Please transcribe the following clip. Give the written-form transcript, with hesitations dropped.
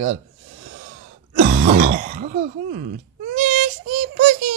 Good. Nasty pussy.